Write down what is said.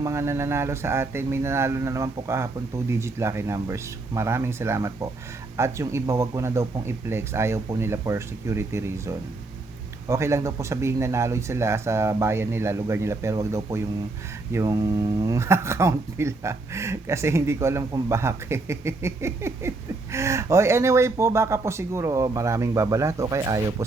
Mga nananalo sa atin, may nanalo na naman po kahapon 2-digit lucky numbers. Maraming salamat po. At yung iba, wag ko na daw pong i-flex. Ayaw po nila for security reason. Okay lang daw po sabihin nanalo sila sa bayan nila, lugar nila, pero wag daw po yung account nila. Kasi hindi ko alam kung bakit. Oy, anyway po, baka po siguro maraming babalato kay ayaw po.